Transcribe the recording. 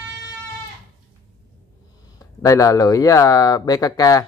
Đây là lưỡi BKK.